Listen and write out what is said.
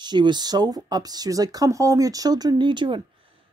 She was so up. She was like, come home, your children need you. And